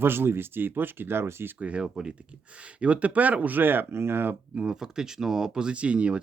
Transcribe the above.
Важливість цієї точки для російської геополітики. І от тепер уже фактично опозиційні.